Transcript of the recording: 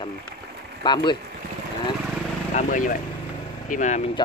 Tầm 30. Đó, 30 như vậy. Khi mà mình chọn.